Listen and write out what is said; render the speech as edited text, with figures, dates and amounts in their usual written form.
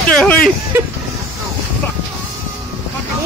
Hui.